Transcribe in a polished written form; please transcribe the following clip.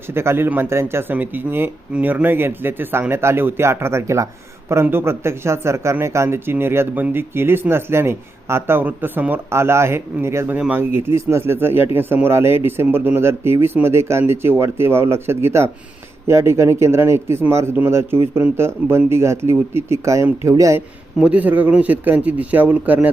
अध्यक्षतेखालील मंत्र्यांच्या समितीने निर्णय घेतल्याचे सांगण्यात आले होते 18 तारखेला. परंतु प्रत्यक्षात सरकारने कांद्याची निर्यात बंदी केलीच नसल्याने आता वृत्त समोर आलं आहे. निर्यात बंदी मागे घेतलीच नसल्याचं या ठिकाणी समोर आलं आहे. डिसेंबर 2023मध्ये कांद्याचे वाढते भाव लक्षात घेता या ठिकाणी केंद्राने 31 मार्च 2024पर्यंत बंदी घातली होती, ती कायम ठेवली आहे. मोदी सरकारकडून शेतकऱ्यांची दिशाभूल करण्यात.